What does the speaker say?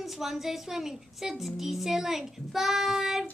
Swans a swimming, 6 geese a laying, 5.